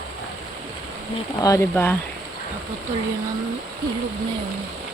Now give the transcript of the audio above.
Oh, di ba? Naputol yun ang ilog na yun.